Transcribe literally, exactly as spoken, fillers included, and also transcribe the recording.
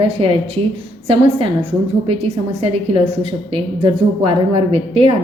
अंडाशयाची समस्या नसून झोपेची समस्या देखील असू शकते. जर झोप वारंवार व्यत्यय.